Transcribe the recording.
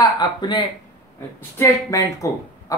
अपने स्टेटमेंट को।